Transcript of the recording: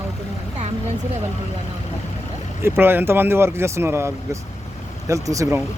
అవుతుందంటే అంబులెన్స్ కూడా అవైలబుల్గానే ఉందన్నమాట. ఇప్పుడు ఎంతమంది వర్క్ చేస్తున్నారు హెల్త్ శిబిరం?